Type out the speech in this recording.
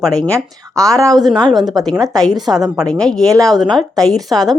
படைங்க. ஆறாவது நாள் வந்து பார்த்திங்கன்னா தயிர் சாதம் படைங்க. ஏழாவது நாள் தயிர் சாதம்.